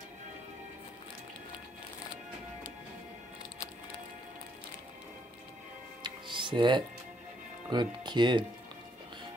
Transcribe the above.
Sit. Good kid.